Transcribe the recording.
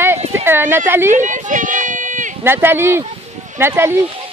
Nathalie? Nathalie? Nathalie?